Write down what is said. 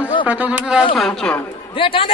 প্রতিযোগিতা চলছে।